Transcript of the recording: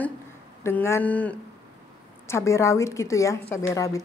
Dengan cabai rawit gitu ya, cabai rawit.